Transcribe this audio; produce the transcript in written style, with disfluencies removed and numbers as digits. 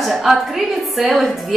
Открыли целых две.